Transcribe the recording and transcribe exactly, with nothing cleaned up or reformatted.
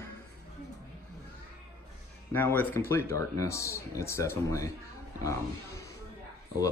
Now with complete darkness, it's definitely um, a little